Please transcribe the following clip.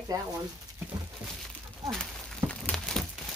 That one.